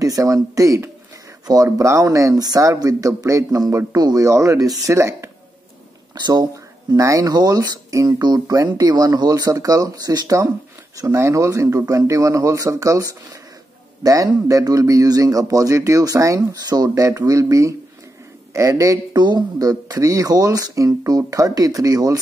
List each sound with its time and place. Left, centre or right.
0.0 s speech: right
6.1 s speech: right
7.0 s speech: right
19.1 s speech: right